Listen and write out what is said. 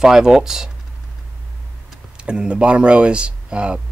5 volts. And then the bottom row is